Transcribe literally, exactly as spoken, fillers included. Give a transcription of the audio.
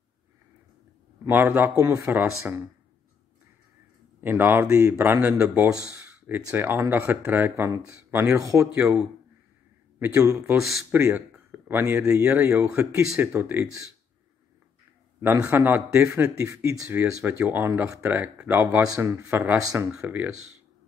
Maar daar kom 'n verrassing. En daardie brandende bos het sy aandag getrek, want wanneer God jou met jou wil spreek, wanneer die Here jou gekies het tot iets, dan gaan daar definitief iets wees wat jou aandag trek. Daar was 'n verrassing gewees.